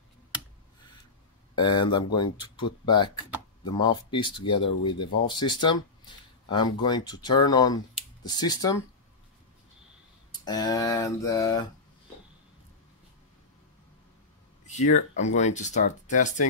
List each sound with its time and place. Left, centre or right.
1.5 s speech: centre
10.3 s speech: centre
14.8 s speech: centre